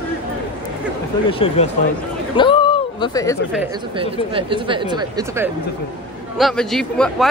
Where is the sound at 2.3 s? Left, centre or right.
Centre.